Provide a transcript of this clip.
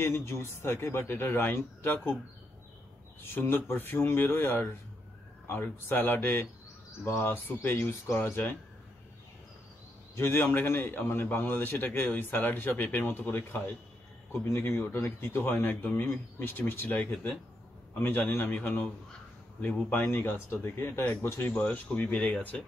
Juice থাকে, but এটা রাইন্ডটা খুব সুন্দর পারফিউম বেরোয়, আর আর স্যালাডে বা স্যুপে ইউজ করা যায়। যদিও আমরা এখানে মানে বাংলাদেশে এটাকে ওই স্যালাড হিসাবে পেঁপের মতো করে খাই, খুবই নাকি ওটা নাকি তিতো হয় না, একদমই মিষ্টি মিষ্টি লাগে খেতে। আমি জানি না, আমি এখনো লেবু পাইনি গাছটা দেখে। এটা এক বছরই বয়স, খুবই বেড়ে গেছে।